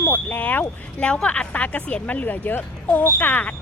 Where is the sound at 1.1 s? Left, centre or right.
Left.